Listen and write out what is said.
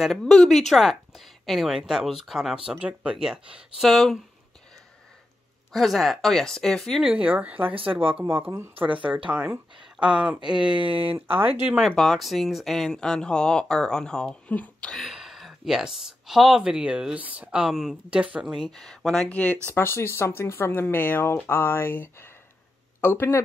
That a booby trap. Anyway, that was kind of off subject, but yeah. So, where's that? Oh, yes. If you're new here, like I said, welcome, welcome for the third time. And I do my boxings and unhaul. Yes, haul videos, differently. When I get, especially something from the mail, I open the